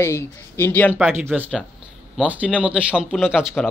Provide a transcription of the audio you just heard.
এই Indian party ড্রেসটা মসলিনের মধ্যে সম্পূর্ণ কাজ করা।